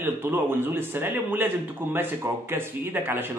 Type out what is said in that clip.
طلوع ونزول السلالم، ولازم تكون ماسك عكاز في إيدك علشان.